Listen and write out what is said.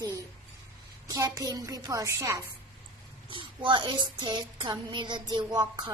Keeping people safe. What is the community worker?